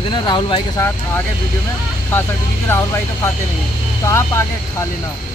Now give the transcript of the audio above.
ना राहुल भाई के साथ आगे वीडियो में खा सकते, क्योंकि राहुल भाई तो खाते नहीं हैं, तो आप आगे खा लेना।